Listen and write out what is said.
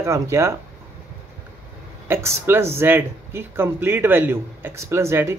काम किया, x plus Z की complete value, x plus Z की।